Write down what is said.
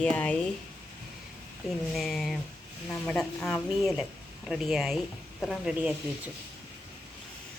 റെഡിയായി. പിന്നെ നമ്മുടെ അവിയൽ റെഡിയായി. ഇത്രയും റെഡിയാക്കി വെച്ചു.